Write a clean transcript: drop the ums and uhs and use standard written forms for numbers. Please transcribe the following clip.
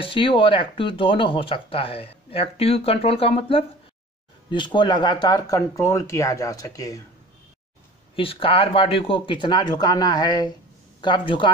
Passive और active दोनों हो सकता है। एक्टिव कंट्रोल का मतलब जिसको लगातार कंट्रोल किया जा सके। इस कार बॉडी को कितना झुकाना है, कब झुकाना।